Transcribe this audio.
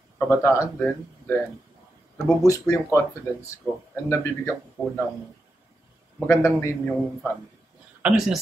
Kabataan din. Then, nabuboost po yung confidence ko and nabibigyan ko po ng magandang name yung family. Ano.